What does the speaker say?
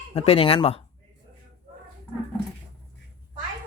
มันเป็นอย่างนั้นบ่